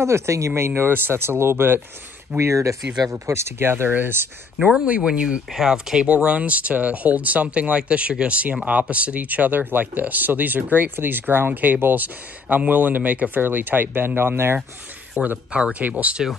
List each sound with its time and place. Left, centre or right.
0.0 s speech: right
0.6 s speech: right
4.6 s speech: centre